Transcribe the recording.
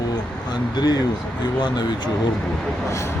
Андрію Івановичу Горбу.